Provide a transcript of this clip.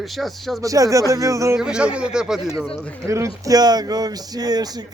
Щас ми до тебе Щас я тобі під'їдемо. зроблю. Щас ми до тебе під'їдемо. Крутяк, вообще.